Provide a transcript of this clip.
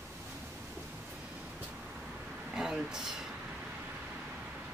And